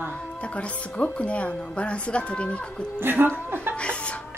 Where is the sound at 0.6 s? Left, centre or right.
Centre.